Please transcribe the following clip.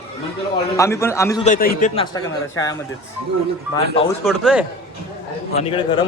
आम्ही सुद्धा इथेच नाश्ता करणार आहे शाळेमध्येच. बाहेर पाऊस पडतोय आणि इकडे गरम.